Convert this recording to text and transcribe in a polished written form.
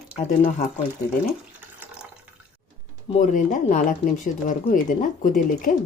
ಅದನ್ನು ಹಾಕ್ಕೊಳ್ತಿದ್ದೀನಿ. 3ರಿಂದ 4 ನಿಮಿಷದವರೆಗೂ ಇದನ್ನು ಕುದಿಲಿಕ್ಕೆ.